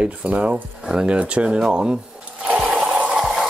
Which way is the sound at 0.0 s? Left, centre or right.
Right.